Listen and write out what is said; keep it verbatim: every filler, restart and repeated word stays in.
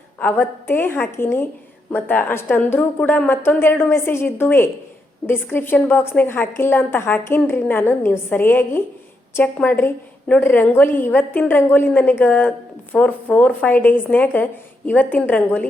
ಅವತ್ತೇ ಹಾಕೀನಿ. ಮತ್ತು ಅಷ್ಟಂದ್ರೂ ಕೂಡ ಮತ್ತೊಂದೆರಡು ಮೆಸೇಜ್ ಇದ್ದುವೇ, ಡಿಸ್ಕ್ರಿಪ್ಷನ್ ಬಾಕ್ಸ್ನಾಗ ಹಾಕಿಲ್ಲ ಅಂತ ಹಾಕೀನಿ ರೀ ನಾನು. ನೀವು ಸರಿಯಾಗಿ ಚೆಕ್ ಮಾಡಿರಿ. ನೋಡಿರಿ ರಂಗೋಲಿ, ಇವತ್ತಿನ ರಂಗೋಲಿ ನನಗೆ four four five ಡೇಸ್ನ್ಯಾಗ ಇವತ್ತಿನ ರಂಗೋಲಿ.